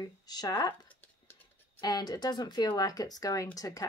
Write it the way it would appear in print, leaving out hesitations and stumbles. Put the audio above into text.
sharp and it doesn't feel like it's going to cut